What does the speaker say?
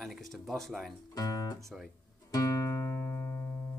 Uiteindelijk is de baslijn, sorry.